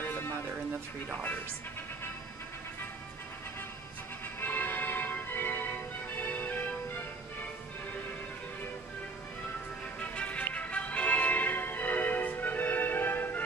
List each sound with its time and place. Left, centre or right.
0.0 s music: left
4.4 s music: left
9.9 s music: left